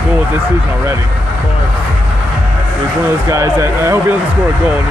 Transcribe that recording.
Goals this season already. Of course. He's one of those guys that I hope he doesn't score a goal.